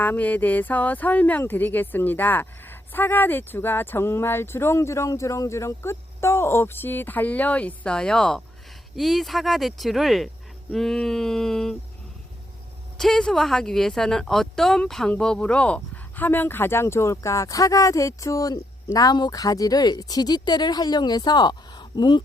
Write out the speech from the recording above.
나무에 대해서 설명드리겠습니다. 사과대추가 정말 주렁주렁 주렁주렁 끝도 없이 달려 있어요. 이 사과대추를 최소화하기 위해서는 어떤 방법으로 하면 가장 좋을까? 사과대추 나무 가지를 지지대를 활용해서.